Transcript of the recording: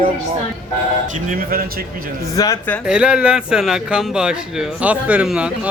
Kimliğimi falan çekmeyeceksin. Zaten. Helal lan sana, kan bağışlıyor. Aferin lan.